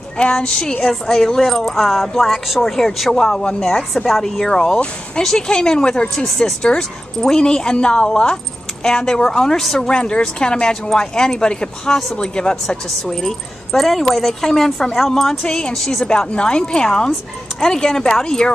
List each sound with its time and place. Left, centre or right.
0.2 s a woman's voice: centre
3.6 s a woman's voice: centre
9.8 s a woman's voice: centre
16.1 s a woman's voice: centre